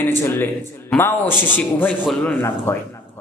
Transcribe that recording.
মেনে চললে মা ও শিশু উভয় কল্যাণ লাভ হয়।